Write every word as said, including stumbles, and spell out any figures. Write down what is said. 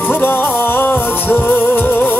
Fırat'ı.